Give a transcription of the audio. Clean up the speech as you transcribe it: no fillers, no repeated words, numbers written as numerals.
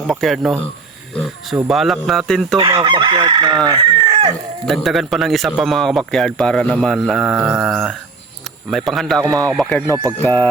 Backyard, no. So balak natin to, mga backyard, na dagdagan pa ng isa pa, mga backyard, para naman may panghanda ako, mga backyard, no, pagka.